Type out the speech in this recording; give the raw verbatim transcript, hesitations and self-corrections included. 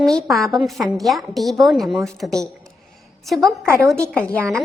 மே பாபம் சந்தியா தீபோ நமோஸ்துதே. சுபம் கரோதி கல்யாணம்.